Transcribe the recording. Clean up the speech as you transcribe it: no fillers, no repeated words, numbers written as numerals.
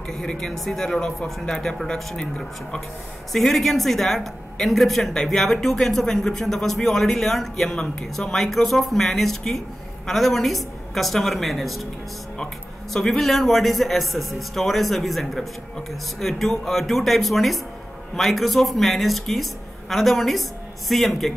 Okay, here you can see there are a lot of option, data protection, encryption. Okay, so here you can see that encryption type. We have two kinds of encryption. The first we already learned MMK, so Microsoft managed key. Another one is customer managed keys. Okay, so we will learn what is SSE, storage service encryption. Okay, so, two types. One is Microsoft managed keys, another one is CMK,